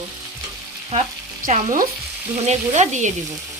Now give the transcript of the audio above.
Half চামচ ধনে গুঁড়া দিয়ে দিব।